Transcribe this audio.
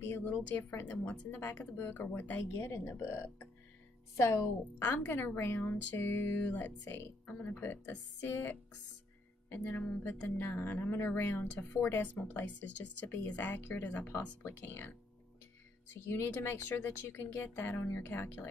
Be a little different than what's in the back of the book or what they get in the book. So I'm going to round to, let's see, I'm going to put the 6 and then I'm going to put the 9. I'm going to round to 4 decimal places just to be as accurate as I possibly can. So you need to make sure that you can get that on your calculator.